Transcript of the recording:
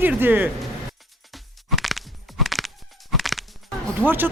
Girdi. Aa, duvar.